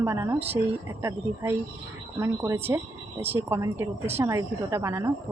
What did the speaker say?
বানানো, সেই একটা দিদিভাই কমেন্ট করেছে, তাই সেই কমেন্টের উদ্দেশ্যে আমার এই ভিডিওটা বানানো। তো।